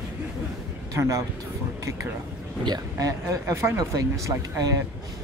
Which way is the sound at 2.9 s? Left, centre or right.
Right.